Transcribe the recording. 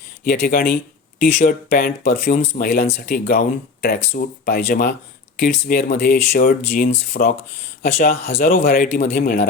या ठिकाणी T shirt, pant, perfumes, महिलांसाठी गाऊन, ट्रॅकसूट, पायजमा, किड्स वेअरमध्ये shirt, jeans, frock अशा हजारो व्हरायटीमध्ये मिळणार.